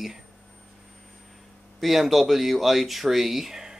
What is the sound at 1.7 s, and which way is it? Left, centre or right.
Speech, centre.